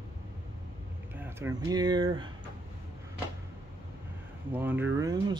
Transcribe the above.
Bathroom here. Laundry rooms.